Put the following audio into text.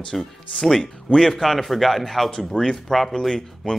To sleep. We have kind of forgotten how to breathe properly when